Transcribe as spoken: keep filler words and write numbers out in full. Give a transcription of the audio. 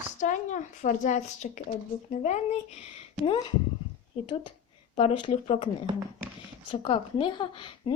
Остання форзац такий обыкновенный. Ну, і тут пару слів про книгу. Така книга.